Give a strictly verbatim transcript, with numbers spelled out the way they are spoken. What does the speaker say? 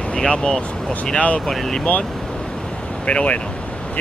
Digamos, cocinado con el limón. Pero bueno.